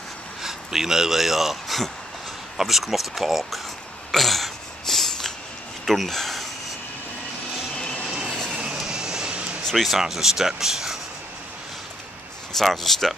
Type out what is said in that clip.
But you know they are. I've just come off the park. Done 3,000 steps, 1,000 step.